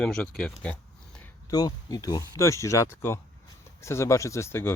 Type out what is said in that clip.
Rzodkiewkę. Tu i tu. Dość rzadko. Chcę zobaczyć, co z tego.